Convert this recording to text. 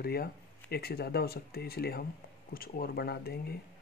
या एक से ज़्यादा हो सकते हैं, इसलिए हम कुछ और बना देंगे।